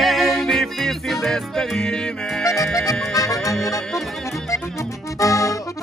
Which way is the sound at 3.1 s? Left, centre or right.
Left.